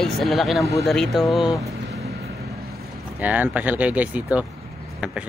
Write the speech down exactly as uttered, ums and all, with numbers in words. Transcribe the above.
Guys, ang lalaki ng Buddha rito. Yan, pasyal kayo guys dito. Yan, pasyal.